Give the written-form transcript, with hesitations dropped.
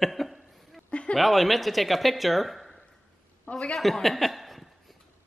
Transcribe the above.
Well, I meant to take a picture. Well, we got more.